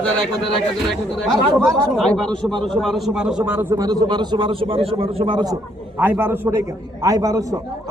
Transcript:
1000 1000 1000 1000 I 1200 1200 1200 1200 1200 1200 1200 1200 1200 1200 I 1200 টাকা, I 1200।